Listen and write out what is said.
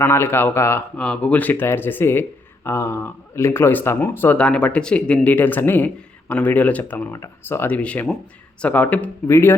ప్రణాళిక ఒక Google sheet తయారు చేసి లింక్లో ఇస్తాము. సో దాన్ని బట్టించి దీని డీటెయిల్స్ అన్నీ మనం వీడియోలో చెప్తామన్నమాట. సో అది విషయము. సో కాబట్టి వీడియో.